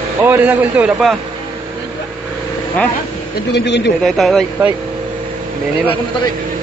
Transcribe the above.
Oh, dia sangkut situ, tak apa. Ha? Kencu, kencu, kencu. Tarik, tarik, tarik, tarik. Ambil ni dulu. Aku nak tarik.